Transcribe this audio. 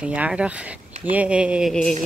Verjaardag. Yay!